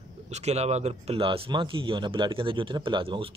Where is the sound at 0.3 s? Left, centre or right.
Right.